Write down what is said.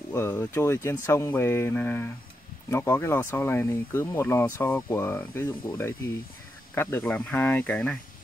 Ở trôi trên sông về là nó có cái lò xo này thì cứ một lò xo của cái dụng cụ đấy thì cắt được làm hai cái này.